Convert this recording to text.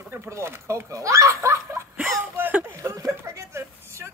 We're gonna put a little cocoa. Oh, but who can forget the sugar?